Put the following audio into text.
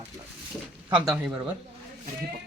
थांब थांब, हे बरोबर. अरे हे पकड.